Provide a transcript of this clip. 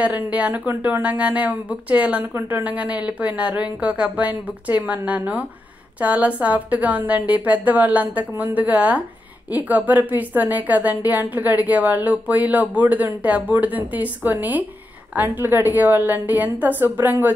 రండి అనుకుంటూ ఉండగానే, బుక్ చేయాలనుకుంటూ ఉండగానే వెళ్ళిపోయినారు. ఇంకొక అబ్బాయిని బుక్ చేయమన్నాను. చాలా సాఫ్ట్గా ఉందండి. పెద్దవాళ్ళు అంతకు ముందుగా ఈ కొబ్బరి పీచుతోనే కదండి అంట్లు కడిగేవాళ్ళు. పొయ్యిలో బూడిద ఉంటే ఆ బూడిదని తీసుకొని అంట్లు కడిగేవాళ్ళండి. ఎంత శుభ్రంగా.